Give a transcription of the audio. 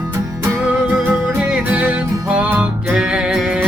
우리는 걷게.